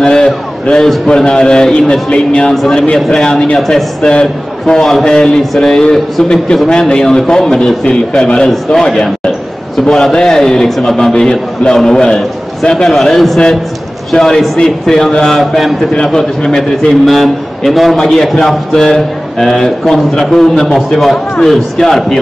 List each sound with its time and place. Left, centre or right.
0.0 s a man's voice: centre
5.4 s a man's voice: centre
15.9 s a man's voice: centre
17.0 s a man's voice: centre